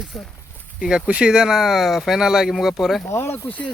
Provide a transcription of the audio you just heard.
ಈಗ ಖುಷಿ ಇದೆನಾ ಫೈನಲ್ ಆಗಿ ಮುಗಪ್ಪ ಅವರೇ? ಬಹಳ ಖುಷಿ.